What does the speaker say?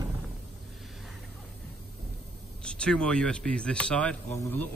There's two more USBs this side, along with a little